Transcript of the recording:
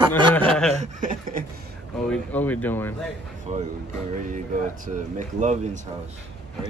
What we doing? Fuck, we getting ready to go to McLovin's house. Right?